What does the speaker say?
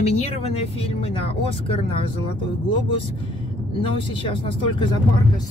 Номинированные фильмы на «Оскар», на «Золотой глобус». Но сейчас настолько запарка.